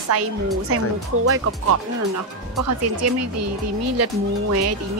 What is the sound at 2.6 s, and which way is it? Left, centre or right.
A woman's voice, right.